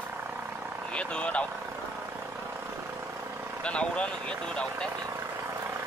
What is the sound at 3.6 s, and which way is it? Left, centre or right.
Speech, centre.